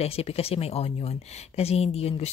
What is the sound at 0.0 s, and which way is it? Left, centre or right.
A woman's voice, left.